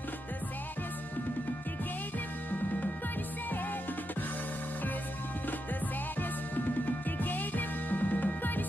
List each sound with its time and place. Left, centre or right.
7.1 s music: left